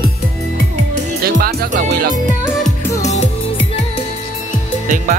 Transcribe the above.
Tiếng bass rất là quy lực. Tiếng bass.